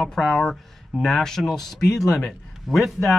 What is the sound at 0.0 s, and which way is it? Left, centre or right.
Speech, centre.